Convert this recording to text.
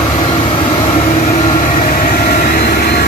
(no speech)